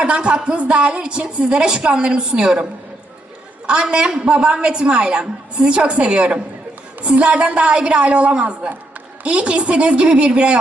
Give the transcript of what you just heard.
Kattığınız değerler için sizlere şükranlarımı sunuyorum. Annem, babam ve tüm ailem. Sizi çok seviyorum. Sizlerden daha iyi bir aile olamazdı. İyi ki istediğiniz gibi bir birey.